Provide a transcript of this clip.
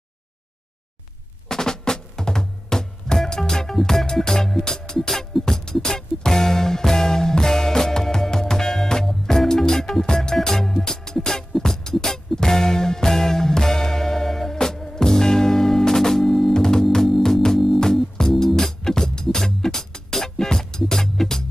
(no speech)